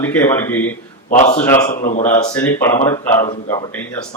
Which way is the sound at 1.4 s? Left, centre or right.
Centre.